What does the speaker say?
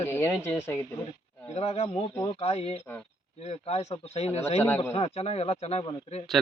ಏನೇನು ಚೇಂಜಸ್ ಆಗೈತಿ ರೀ? ಇದ್ರಾಗ ಮೂಪು ಕಾಯಿ, ಇದು ಕಾಯಿ ಸ್ವಲ್ಪ ಸೈನ್ ಅದೆಲ್ಲ ಚೆನ್ನಾಗ್. ಚೆನ್ನಾಗಿ, ಎಲ್ಲ ಚೆನ್ನಾಗಿ ಬಂದೈತ್ರಿ.